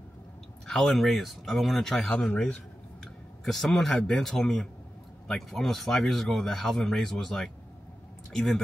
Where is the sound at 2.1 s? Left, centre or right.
Centre.